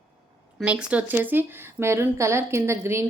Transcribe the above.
Next వచ్చేసి maroon colour, కింద green.